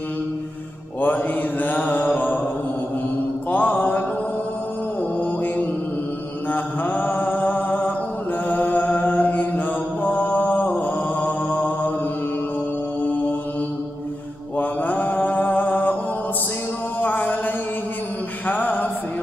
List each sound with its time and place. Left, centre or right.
1.0 s mantra: left
3.4 s mantra: left
6.5 s mantra: left
8.5 s music: left
10.0 s mantra: left
14.6 s mantra: left
17.0 s music: left
18.5 s music: left